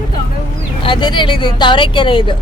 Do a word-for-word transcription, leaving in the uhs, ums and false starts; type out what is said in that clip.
ಅದೇ ಹೇಳಿದ್ವಿ, ತಾವರೆಕೆರೆ ಇದು.